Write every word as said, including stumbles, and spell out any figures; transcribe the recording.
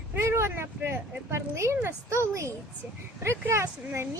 Природна перлина столиці, прекрасне.